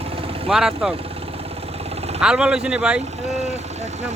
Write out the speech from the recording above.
মারাত্মক। হাল ভালো হয়েছে নি ভাই?